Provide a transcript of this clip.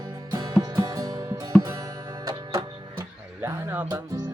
Wala na bang